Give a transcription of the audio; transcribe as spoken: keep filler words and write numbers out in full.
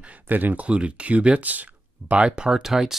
that included qubits, bipartite